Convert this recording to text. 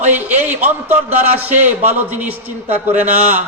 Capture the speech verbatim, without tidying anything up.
এই অন্তর দ্বারা সে ভালো জিনিস চিন্তা করে না।